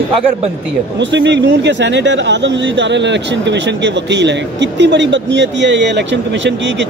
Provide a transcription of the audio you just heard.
अगर बनती है तो। मुस्लिम लीग नून के सेनेटर आज़म नज़ीर तारड़ इलेक्शन कमीशन के वकील हैं। कितनी बड़ी बदनीयती है ये इलेक्शन कमीशन की कि।